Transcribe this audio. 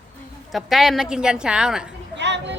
กับแก้มนะกินยันเช้าน่ะ ย่างเลย